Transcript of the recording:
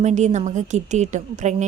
നമുക്ക് കിറ്റ് കിട്ടും.